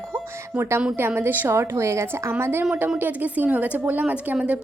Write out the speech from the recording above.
মোটামুটি আমাদের শর্ট হয়ে গেছে, আমাদের মোটামুটি আজকে সিন হয়ে গেছে। বললাম আজকে আমাদের।